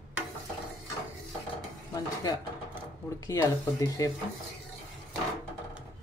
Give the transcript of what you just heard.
మంచిగా ఉడికియాలి కొద్దిసేపు.